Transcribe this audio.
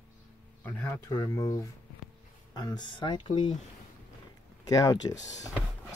On how to remove unsightly gouges.